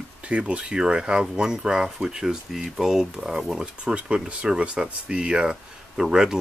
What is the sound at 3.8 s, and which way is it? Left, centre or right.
Speech, centre.